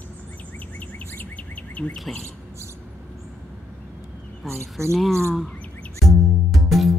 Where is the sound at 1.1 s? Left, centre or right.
Left.